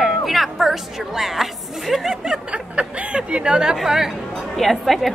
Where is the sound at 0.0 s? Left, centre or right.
Centre.